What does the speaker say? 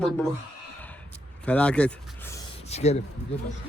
Felaket. Sikerim.